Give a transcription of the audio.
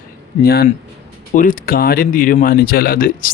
ഞാൻ ഒരു കാര്യം തീരുമാനിച്ചാൽ അത്